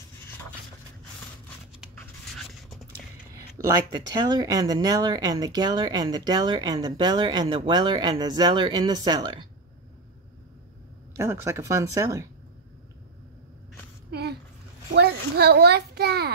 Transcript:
Like the teller and the neller and the geller and the deller and the beller and the weller and the zeller in the cellar. That looks like a fun cellar. Yeah. But what's that?